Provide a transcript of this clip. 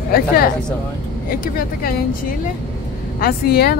Es que fíjate que allá en Chile así es.